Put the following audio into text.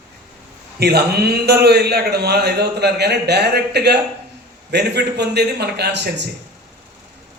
వీళ్ళందరూ వెళ్ళి అక్కడ ఇదవుతున్నారు, కానీ డైరెక్ట్గా బెనిఫిట్ పొందేది మన కాన్స్టిట్యున్సీ.